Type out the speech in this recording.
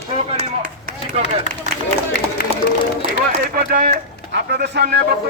সহকারী শিক্ষকের। এই পর্যায়ে আপনাদের সামনে বক্তব্য।